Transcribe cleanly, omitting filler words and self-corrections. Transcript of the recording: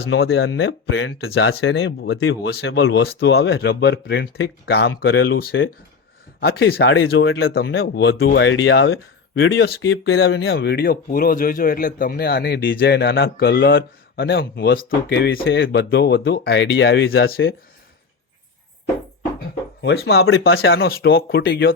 નો દે અને પ્રિન્ટ જાશે નહીં. બધી વોશેબલ વસ્તુ આવે, રબર પ્રિન્ટથી કામ કરેલું છે. આખી સાડી જો એટલે તમને વધુ આઈડિયા આવે. વિડીયો સ્કીપ કર્યા વિના વિડીયો પૂરો જોઈજો, એટલે તમને આની ડિઝાઇન, આના કલર અને વસ્તુ કેવી છે એ બધો વધુ આઈડિયા આવી જશે. વચમાં આપણી પાસે આનો સ્ટોક ખૂટી ગયો.